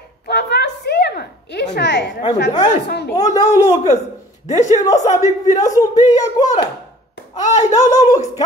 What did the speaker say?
Pra cima. E já era. Ai, meu Deus. Ai, oh não, Lucas. Deixei o nosso amigo virar zumbi agora. Ai, não, não, Lucas.